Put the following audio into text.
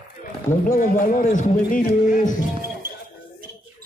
Los nuevos valores juveniles.